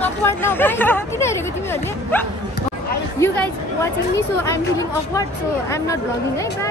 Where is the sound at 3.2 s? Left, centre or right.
Centre.